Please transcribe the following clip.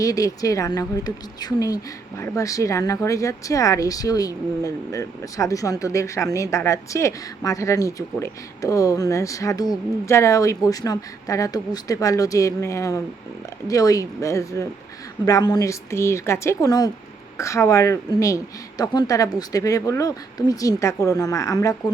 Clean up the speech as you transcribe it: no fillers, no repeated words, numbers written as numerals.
দেখছে রান্নাঘরে তো কিচ্ছু নেই। বারবার সে রান্নাঘরে যাচ্ছে আর এসে ওই সাধু সন্তদের সামনে দাঁড়াচ্ছে মাথাটা নিচু করে। তো সাধু যারা ওই বৈষ্ণব, তারা তো বুঝতে পারলো যে ওই ব্রাহ্মণের স্ত্রীর কাছে কোনো খাওয়ার নেই। তখন তারা বুঝতে পেরে বলল, তুমি চিন্তা করো না মা, আমরা।